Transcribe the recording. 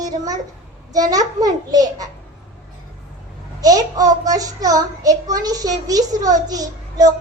निर्माण जनक म्हटले. 1 ऑगस्ट 1920 रोजी.